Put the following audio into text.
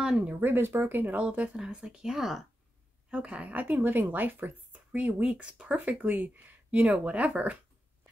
And your rib is broken and all of this. And I was like, yeah, okay. I've been living life for 3 weeks perfectly, you know, whatever.